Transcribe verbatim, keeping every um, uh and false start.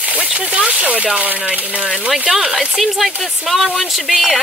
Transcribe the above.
which was also a dollar ninety-nine. Like, don't, it seems like the smaller one should be,